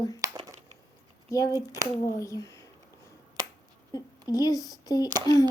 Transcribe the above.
Я відкриваю. Їсти.